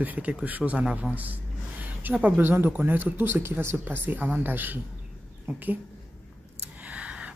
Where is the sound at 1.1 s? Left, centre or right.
Right.